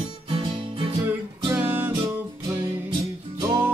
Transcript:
It's a grand old place. It's